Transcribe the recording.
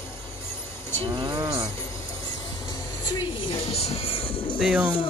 2 meters. 3 meters. Ito yung